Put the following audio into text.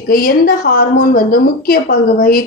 எந்த ஹார்மோன் வந்து முக்கிய பங்கு வகிக்கும்?